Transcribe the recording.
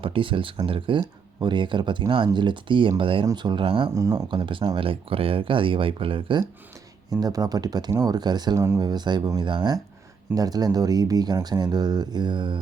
Property சேல்ஸ்க்கு வந்திருக்கு. ஒரு acre பார்த்திங்கன்னா 5,80,000 சொல்கிறாங்க. இன்னும் உட்காந்து பேசினா விலை குறையா இருக்குது, அதிக வாய்ப்புகள் இருக்குது. இந்த ப்ராப்பர்ட்டி பார்த்திங்கன்னா ஒரு கரிசல் மண் விவசாய பூமி தாங்க. இந்த இடத்துல எந்த ஒரு இபி கனெக்ஷன், எந்த ஒரு